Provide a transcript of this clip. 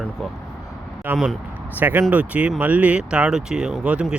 అనుకో common. Second వచ్చి మళ్ళీ థర్డ్ వచ్చి గౌతమ్.